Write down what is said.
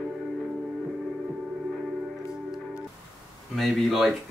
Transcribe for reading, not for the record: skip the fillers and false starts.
Maybe like